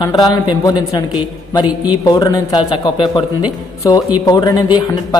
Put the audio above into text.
కండరాలను పెంపొందించడానికి మరి ఈ పౌడర్ అనేది చాలా చక్కగా ఉపయోగపడుతుంది. సో ఈ పౌడర్ అనేది 100%